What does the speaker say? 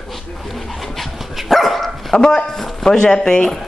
Oh boy, pas japper.